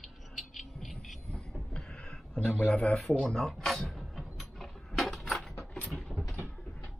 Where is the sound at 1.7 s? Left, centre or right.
Centre.